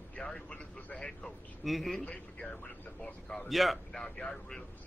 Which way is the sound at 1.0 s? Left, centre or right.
Centre.